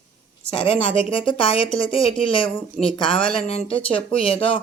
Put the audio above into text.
సరే, నా దగ్గర అయితే తాయెత్తులు అయితే ఏటీ లేవు. నీకు కావాలని అంటే చెప్పు, ఏదో.